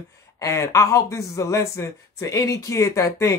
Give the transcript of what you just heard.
And I hope this is a lesson to any kid that think